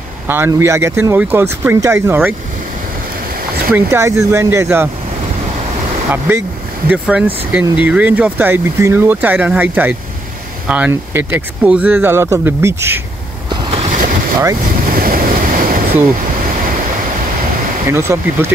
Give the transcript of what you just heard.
And we are getting what we call spring tides now, right? Spring tides is when there's a big difference in the range of tide between low tide and high tide, and it exposes a lot of the beach. All right, so you know, some people take